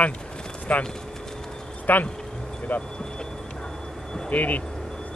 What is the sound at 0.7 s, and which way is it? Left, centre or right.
Speech, left.